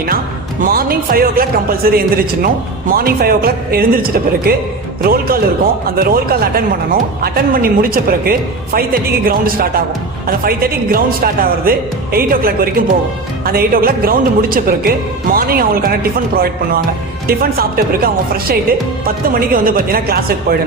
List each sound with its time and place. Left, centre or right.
0.6 s speech: right